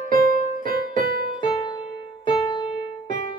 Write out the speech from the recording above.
(no speech)